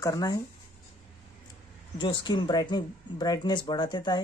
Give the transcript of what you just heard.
करना है, जो स्किन ब्राइटनेस बढ़ा देता है।